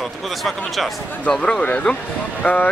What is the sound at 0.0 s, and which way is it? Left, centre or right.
Speech, centre.